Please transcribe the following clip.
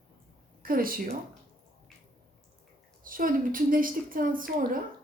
Karışıyor. Şöyle bütünleştikten sonra.